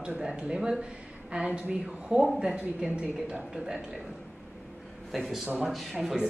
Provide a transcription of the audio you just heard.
To that level, and we hope that we can take it up to that level. Thank you so much for Thank you. Your